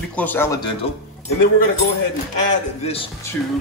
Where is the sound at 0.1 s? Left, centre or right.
Centre.